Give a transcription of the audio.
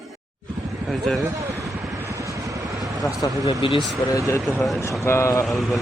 এই যে রাস্তা থেকে ব্রিজ করে যেতে হয় সকালবেলা।